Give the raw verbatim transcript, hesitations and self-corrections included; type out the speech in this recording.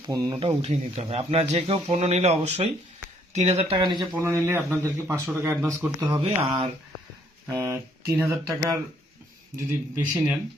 পণ্যটা উঠিয়ে নিতে হবে। আপনার যে কেউ পণ্য নিলে অবশ্যই তিন হাজার টাকা নিচে পণ্য নিলে আপনাদেরকে পাঁচশো টাকা অ্যাডভান্স করতে হবে। আর তিন হাজার টাকার যদি বেশি নেন।